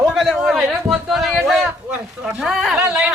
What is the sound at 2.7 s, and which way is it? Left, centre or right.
Speech, centre.